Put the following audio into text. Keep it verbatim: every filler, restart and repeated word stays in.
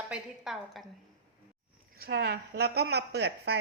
ไปที่เตากัน ค่ะ แล้วก็มาเปิดไฟ